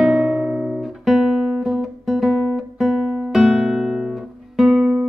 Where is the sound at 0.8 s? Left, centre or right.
Centre.